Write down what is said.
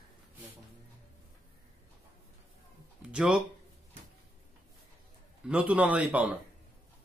যোগ নতুন অনাদায়ী পাওনা।